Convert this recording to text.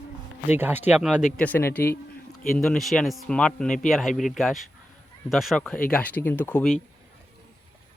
যে ঘাসটি আপনারা দেখতেছেন এটি Indonesian smart Napier hybrid ঘাস। দর্শক, এই ঘাসটি কিন্তু খুবই